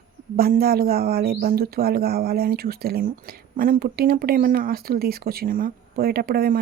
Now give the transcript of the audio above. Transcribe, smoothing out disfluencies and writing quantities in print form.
బంధాలు కావాలి, బంధుత్వాలు కావాలి అని చూస్తలేము. మనం పుట్టినప్పుడు ఏమన్నా ఆస్తులు తీసుకొచ్చినామా? పోయేటప్పుడు అవి.